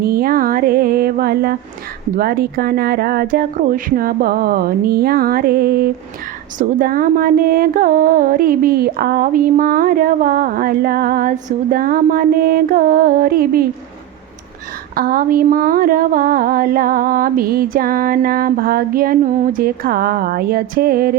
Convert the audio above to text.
બનિયા રે વાલા, દ્વારિકાના રાજા કૃષ્ણ બનિયા રે. સુદામાને ગરીબી આવી મારવાલા, સુદામાને ગરીબી આવી મારવાલા, બીજાના ભાગ્યનું જે ખાય છે.